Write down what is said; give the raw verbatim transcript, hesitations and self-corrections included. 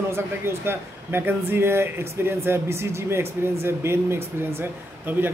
हो सकता है कि उसका मैकेंजी में एक्सपीरियंस है, बीसीजी में एक्सपीरियंस है, बेन में एक्सपीरियंस है, तो अभी जाके।